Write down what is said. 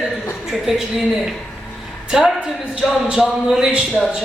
Durur köpekliğini. Tertemiz can canlığını işler.